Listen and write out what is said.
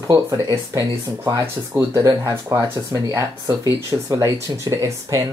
Support for the S Pen isn't quite as good. They don't have quite as many apps or features relating to the S Pen.